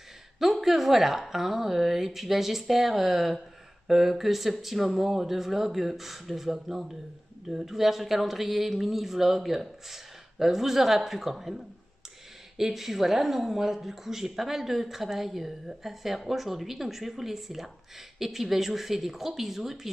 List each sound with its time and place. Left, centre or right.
0.4 s speech: centre